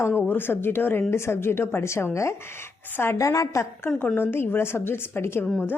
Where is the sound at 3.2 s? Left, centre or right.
Left.